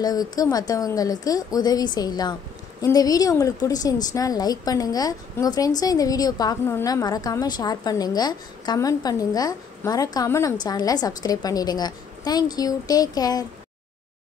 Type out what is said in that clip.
அளவுக்கு மற்றவங்களுக்கு உதவி செய்யலாம். இந்த வீடியோ உங்களுக்கு பிடிச்சிருந்துச்சுன்னா லைக் பண்ணுங்கள். உங்கள் ஃப்ரெண்ட்ஸும் இந்த வீடியோ பார்க்கணுன்னா மறக்காமல் ஷேர் பண்ணுங்கள், கமெண்ட் பண்ணுங்கள், மறக்காமல் நம்ம சேனலை சப்ஸ்கிரைப் பண்ணிவிடுங்க. Thank you, take care.